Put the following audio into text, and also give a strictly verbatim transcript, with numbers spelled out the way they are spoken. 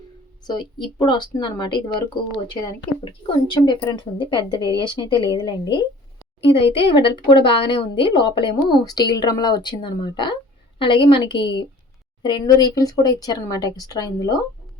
So ఇప్పుడు వస్తుంది అనమాట. ఇది వరకు వచ్చేదానికి ఇప్పటికి కొంచెం డిఫరెన్స్ ఉంది, పెద్ద వేరియేషన్ అయితే లేదులేండి. ఇదైతే వెడల్పు కూడా బాగానే ఉంది. లోపలేమో స్టీల్ డ్రమ్లా వచ్చిందనమాట. అలాగే మనకి రెండు రీఫిల్స్ కూడా ఇచ్చారనమాట ఎక్స్ట్రా ఇందులో.